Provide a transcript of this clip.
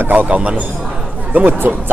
99蚊咯。咁佢。